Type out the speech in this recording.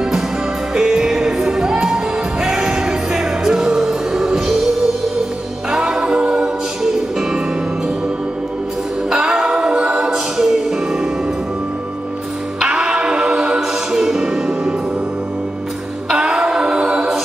Anything, anything at all. I want you. I want you. I want you. I want